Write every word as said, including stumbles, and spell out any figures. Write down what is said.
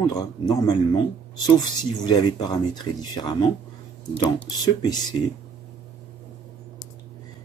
Normalement, sauf si vous l'avez paramétré différemment, dans ce P C.